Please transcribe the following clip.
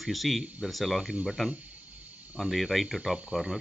If you see, there is a login button on the right top corner.